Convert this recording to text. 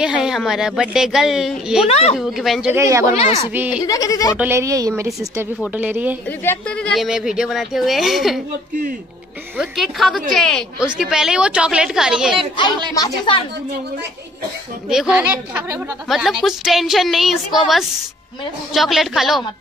ये है हमारा बर्थडे गर्ल, ये खुशबू की बहन चुके हैं। यहाँ पर मौसी भी फोटो ले रही है, ये मेरी सिस्टर भी फोटो ले रही है, ये मैं वीडियो बनाते हुए। वो केक खा दो, उसके पहले ही वो चॉकलेट खा रही है। देखो मतलब कुछ टेंशन नहीं इसको, बस चॉकलेट खा लो।